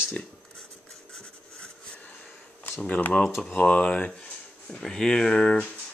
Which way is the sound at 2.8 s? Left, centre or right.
Left.